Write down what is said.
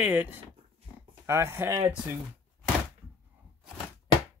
I had to.